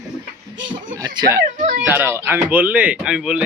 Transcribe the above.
আচ্ছা দাঁড়াও, আমি বললে।